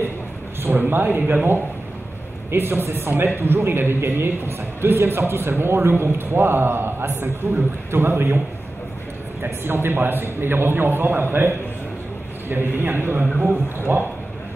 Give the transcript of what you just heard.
Sur le mile également. Et sur ses 100 mètres toujours, il avait gagné pour sa deuxième sortie seulement le groupe 3 à Saint-Cloud, le prix Thomas Brion. Il est accidenté par la suite, mais il est revenu en forme après. Il avait gagné un nouveau groupe 3.